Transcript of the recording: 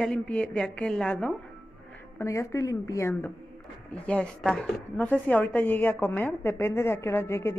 Ya limpié de aquel lado. Bueno, ya estoy limpiando. Y ya está. No sé si ahorita llegue a comer. Depende de a qué hora llegue.